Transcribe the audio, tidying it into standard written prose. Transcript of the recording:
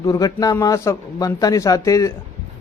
દુર્ઘટનામાં બનતાની સાથે.